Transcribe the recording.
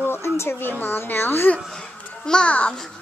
We'll interview Mom now. Mom!